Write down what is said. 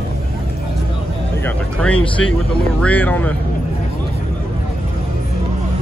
They got the cream seat with the little red on the.